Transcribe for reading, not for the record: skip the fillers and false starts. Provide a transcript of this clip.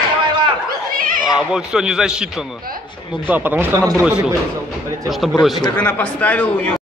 А, вот все, не засчитано. Ну да, потому что она бросила. Потому что бросила. Так она поставила у нее.